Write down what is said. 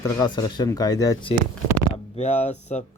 पत्रकार संरक्षण कायद्याचे अभ्यासक.